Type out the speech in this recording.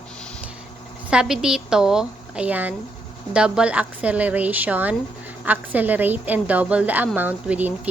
Sabi dito, ayan, double acceleration, accelerate and double the amount within